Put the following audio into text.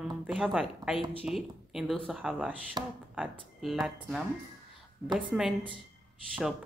They have an IG and they also have a shop at Platinum Basement Shop.